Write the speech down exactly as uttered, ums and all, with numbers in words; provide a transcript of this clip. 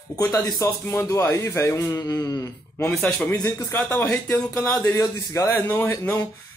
O coitado de Soft mandou aí, velho, um, um, uma mensagem pra mim dizendo que os caras estavam hateando o canal dele. E eu disse: galera, não, não.